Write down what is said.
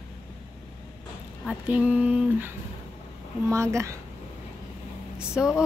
Ating umaga. So,